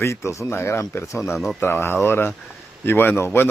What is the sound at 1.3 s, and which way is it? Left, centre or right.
Speech, centre.